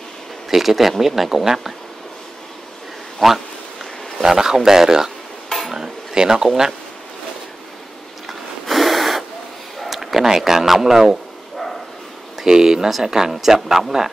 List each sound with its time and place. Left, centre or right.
0.5 s speech: centre
3.2 s speech: centre
4.2 s speech: centre
5.7 s a sound: centre
8.3 s snort: centre
9.8 s speech: centre
12.4 s speech: centre